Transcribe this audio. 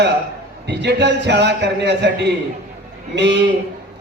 Digital शाळा करण्यासाठी मी.